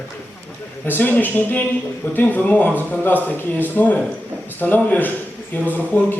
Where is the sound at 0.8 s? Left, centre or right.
Left.